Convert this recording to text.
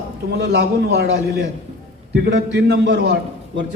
तुम्हाला लागून वार्ड आलेले आहेत. तिकडं 3 नंबर वार्ड वरच्या.